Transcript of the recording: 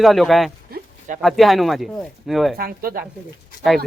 झालो काय? आत्ती आहे ना माझी. होय. सांगतो. काय?